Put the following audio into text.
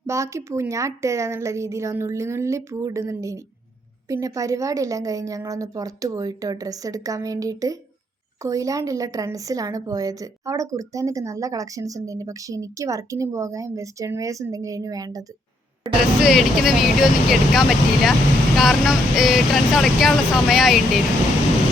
ബാക്കി പൂ ഞാൻ ഇട്ട് തരാന്നുള്ള രീതിയിൽ നുള്ളി നുള്ളി പൂ ഇടുന്നുണ്ടേനി. പിന്നെ പരിപാടിയെല്ലാം കഴിഞ്ഞ് ഞങ്ങളൊന്ന് പുറത്ത് പോയിട്ടോ ഡ്രസ്സ് എടുക്കാൻ വേണ്ടിയിട്ട്. കൊയിലാണ്ടിയുള്ള ട്രെൻഡ്സിലാണ് പോയത്. അവിടെ കുർത്തേനൊക്കെ നല്ല കളക്ഷൻസ് ഉണ്ടായിന്. പക്ഷെ എനിക്ക് വർക്കിന് പോകാൻ വെസ്റ്റേൺ വെയേഴ്സ് എന്തെങ്കിലും ഇനി വേണ്ടത്. ഡ്രസ്സ് മേടിക്കുന്ന വീഡിയോ ഒന്നും എനിക്ക് എടുക്കാൻ പറ്റിയില്ല. കാരണം ട്രെൻഡ്സ് അടയ്ക്കാനുള്ള സമയമായിട്ടുണ്ടായിരുന്നു.